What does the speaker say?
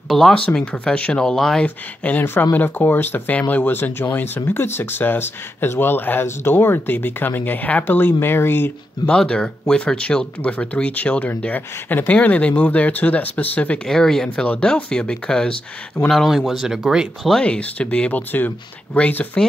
Blossoming professional life. And then from it, of course, the family was enjoying some good success, as well as Dorothy becoming a happily married mother with her three children there. And apparently they moved there to that specific area in Philadelphia because, well, not only was it a great place to be able to raise a family,